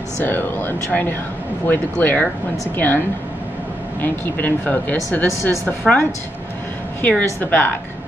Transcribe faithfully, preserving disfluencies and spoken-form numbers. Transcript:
So I'm trying to avoid the glare once again and keep it in focus. So this is the front, here is the back.